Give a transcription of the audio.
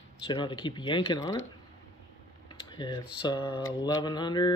So you don't have to keep yanking on it. It's 1100.